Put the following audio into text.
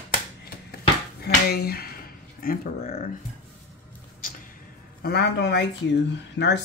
Okay, Emperor. My mom don't like you.